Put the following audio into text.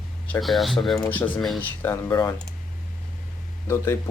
Czekaj, ja sobie muszę zmienić ten broń. Do tej.